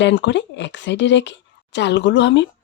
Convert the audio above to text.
blend করে এক সাইডে রেখে চালগুলো আমি